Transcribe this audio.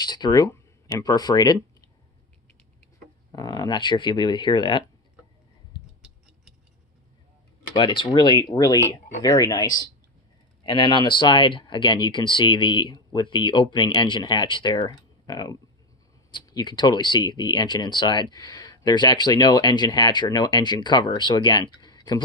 Through and perforated. I'm not sure if you'll be able to hear that. But it's really, really very nice. And then on the side, again, you can see with the opening engine hatch there, you can totally see the engine inside. There's actually no engine hatch or no engine cover. So again,